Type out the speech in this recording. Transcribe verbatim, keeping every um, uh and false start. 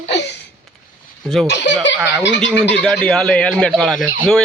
જો, આ ઊંધી ઊંધી ગાડી હાલે હેલ્મેટ વાળાને જો.